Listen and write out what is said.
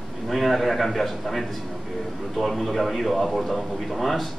No hay nada que haya cambiado exactamente, sino que todo el mundo que ha venido ha aportado un poquito más.